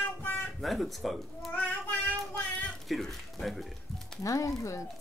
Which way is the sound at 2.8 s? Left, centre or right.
Centre.